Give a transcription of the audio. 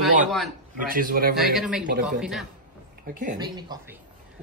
You want. Which is whatever. Now you're gonna make me coffee now. I can. Make me coffee.